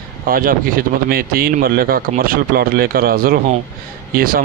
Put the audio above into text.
आज आपकी खिदमत में 3 मरले का कमर्शियल प्लाट लेकर हाज़िर हूँ। ये।